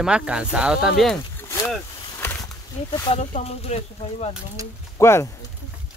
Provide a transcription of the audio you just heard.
Más cansado también. Y este palo está muy grueso para llevarlo. ¿Cuál?